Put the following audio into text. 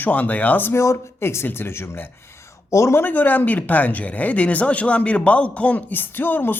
Şu anda yazmıyor. Eksiltili cümle. Ormanı gören bir pencere, denize açılan bir balkon istiyor musun?